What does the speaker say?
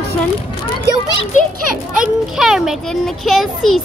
Did we get in Kermit in the KFC?